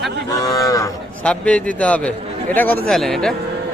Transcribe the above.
26 দিতে হবে। এটা কত চাইলেন এটা?